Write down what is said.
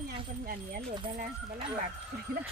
ยางเป็นอันเนี้ยหลุดแล้วนะบ่ลำบาก